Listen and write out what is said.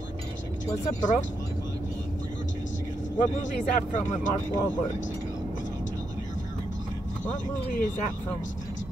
What's up, bro? What movie is that from with Mark Wahlberg? What movie is that from?